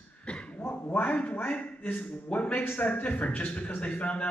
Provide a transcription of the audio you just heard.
What makes that different just because they found out?